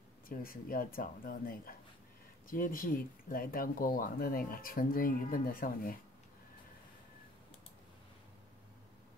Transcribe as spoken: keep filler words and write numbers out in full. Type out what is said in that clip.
就是要找到那个接替来当国王的那个纯真愚笨的少年。